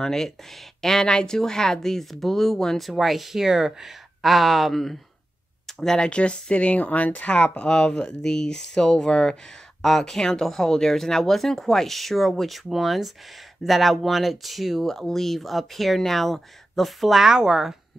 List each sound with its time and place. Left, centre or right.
0.0 s speech: centre
2.9 s speech: centre
6.0 s speech: left; by 17.7 s centre